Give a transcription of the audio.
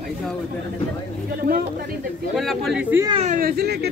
No. Con la policía, decirle que.